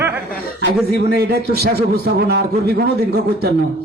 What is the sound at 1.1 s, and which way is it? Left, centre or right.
A man's voice, right.